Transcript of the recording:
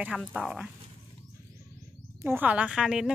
ทำต่อ หนูขอราคานิดนึง